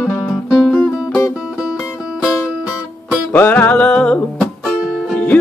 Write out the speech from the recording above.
But I love you.